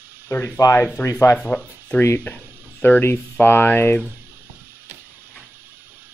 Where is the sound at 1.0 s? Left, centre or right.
Left.